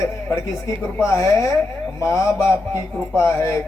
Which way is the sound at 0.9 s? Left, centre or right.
Left.